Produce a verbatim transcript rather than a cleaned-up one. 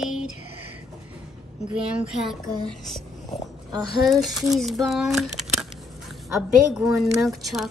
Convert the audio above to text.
Graham crackers, a Hershey's bar, a big one, milk chocolate.